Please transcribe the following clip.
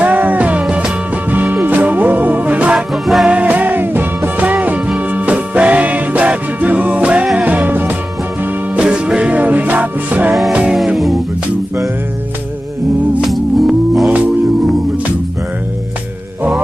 You're moving like a flame. The thing that you're doing is really not the same. You're moving too fast. Oh, you're moving too fast.